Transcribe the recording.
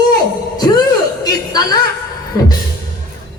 ชื่อกิตนะ